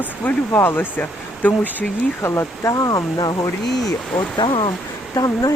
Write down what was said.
Схвилювалася, тому що їхала там, на горі, отам, там.